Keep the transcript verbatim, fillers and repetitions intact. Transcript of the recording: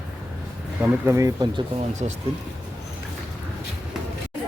कमीत कमी पंच्याहत्तर माणसं असतील.